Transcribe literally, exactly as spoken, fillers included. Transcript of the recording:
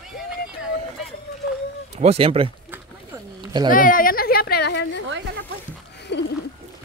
Vos siempre. Es la verdad. No, la Diana siempre, la gente. Óigala pues.